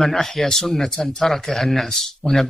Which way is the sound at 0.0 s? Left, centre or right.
Centre.